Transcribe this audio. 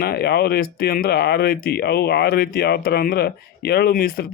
ಯಾವ ರೀತಿ ಅಂದ್ರೆ ಆ ರೀತಿ. ಅವು ಆ ರೀತಿ ಯಾವ ಥರ ಅಂದ್ರೆ ಎಳ್ಳು ಮಿಶ್ರಿತ.